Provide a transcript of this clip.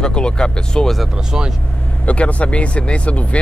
Vai colocar pessoas, atrações, eu quero saber a incidência do vento.